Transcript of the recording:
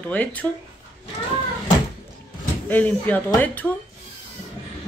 Todo esto. He limpiado todo esto.